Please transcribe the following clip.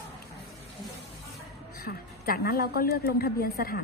ค่ะ จากนั้นเราก็เลือกลงทะเบียนสถาน